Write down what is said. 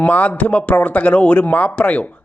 മാധ്യമ പ്രവർത്തകനോ ഒരു മാപ്രയോ.